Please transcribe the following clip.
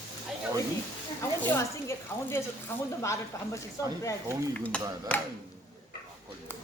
아니 강원도에 왔으니까 강원도에서 강원도 말을 또 한 번씩 아니 써보야지. 병이 근사하다. 막걸리.